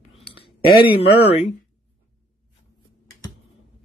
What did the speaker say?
Eddie Murray.